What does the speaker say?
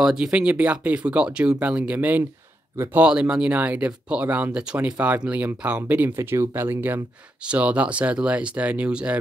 Do you think you'd be happy if we got Jude Bellingham in? Reportedly, Man United have put around the £25 million bidding for Jude Bellingham. So that's the latest news.